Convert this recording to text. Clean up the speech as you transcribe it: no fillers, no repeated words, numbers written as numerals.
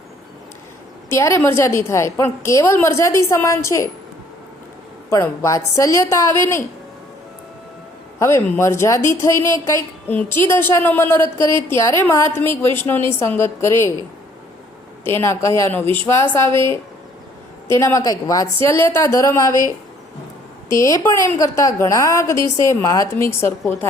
ત્યારે મર્યાદી થાય, પણ કેવલ મર્યાદી સમાન છે, પણ વાત્સલ્યતા આવે નહીં. હવે મર્યાદી થઈને કંઈક ઊંચી દશાનો મનોરથ કરે ત્યારે મહાત્મિક વૈષ્ણવની સંગત કરે, તેના કહ્યાનો વિશ્વાસ આવે, તેનામાં કંઈક વાત્સલ્યતા ધર્મ આવે, તે પણ એમ કરતા ઘણાક દિવસે મહાત્મિક સરખો થાય.